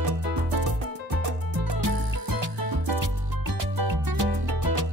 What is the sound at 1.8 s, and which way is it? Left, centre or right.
Music, right.